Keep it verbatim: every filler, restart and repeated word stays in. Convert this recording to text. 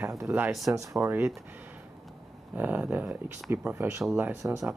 Have the license for it, uh, the X P Professional license up.